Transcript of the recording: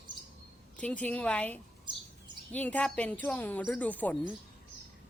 ทิ้งไว้ ยิ่งถ้าเป็นช่วงฤดูฝน